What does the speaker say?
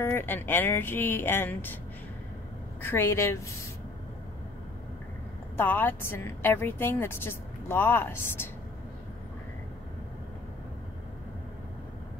And energy and creative thoughts and everything that's just lost.